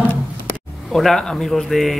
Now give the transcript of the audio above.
Hola amigos de